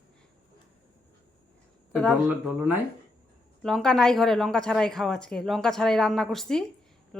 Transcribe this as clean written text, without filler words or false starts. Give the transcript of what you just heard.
Doll নাই, লঙ্কা নাই ঘরে, লঙ্কা ছাড়াই খাও আজকে, লঙ্কা ছাড়াই রান্না করছি।